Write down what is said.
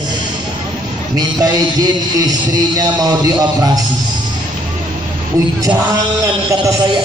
Minta izin istrinya mau dioperasi. Jangan, kata saya.